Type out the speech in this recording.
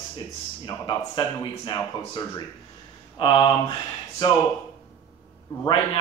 It's about 7 weeks now post-surgery. So right now.